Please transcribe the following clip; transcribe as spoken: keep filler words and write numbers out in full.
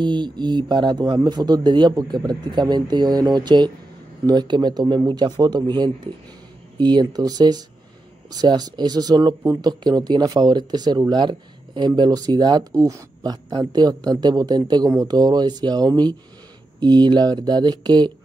Y para tomarme fotos de día, porque prácticamente yo de noche no es que me tome muchas fotos, mi gente. Y entonces, o sea, esos son los puntos que no tiene a favor este celular. En velocidad, uff, bastante, bastante potente como todo lo de Xiaomi. Y la verdad es que